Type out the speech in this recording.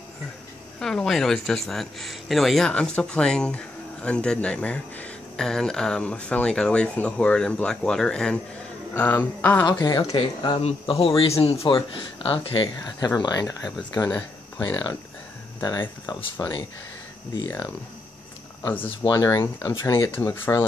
I don't know why it always does that. Anyway, yeah, I'm still playing Undead Nightmare, and I finally got away from the Horde and Blackwater, and, okay, the whole reason for, okay, never mind, I was gonna point out that I thought that was funny. I was just wondering, I'm trying to get to MacFarlane.